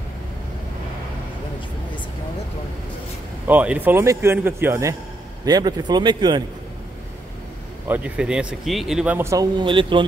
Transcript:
Tá vendo a diferença? Esse aqui é um eletrônico. Ó, ele falou mecânico aqui, ó, né? Lembra que ele falou mecânico? Ó a diferença aqui, ele vai mostrar um eletrônico.